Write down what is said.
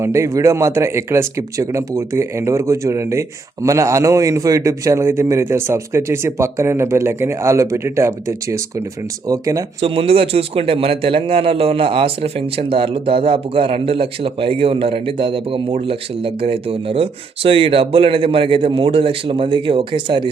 అంటే ఈ వీడియో మాత్రం ఎక్కడ స్కిప్ చేయకుండా పూర్తిగా ఎండ్ వరకు చూడండి. మన అను info YouTube channel అయితే మీరైతే సబ్స్క్రైబ్ చేసి పక్కనే ఉన్న బెల్ ఐకాన్ని ఆల్లో పెట్టి ట్యాప్ అయితే చేసుకోండి ఫ్రెండ్స్, ఓకేనా? సో ముందుగా చూసుకుంటే మన తెలంగాణలో ఉన్న ఆసరా పెన్షన్దారులు దాదాపుగా 2 లక్షల పైగా ఉన్నారండి. దాదాపుగా 3 లక్షల దగ్గర అయితే ఉన్నారు. సో ఈ డబ్బులు అనేది మనకైతే 3 లక్షల మందికి ఒకేసారి.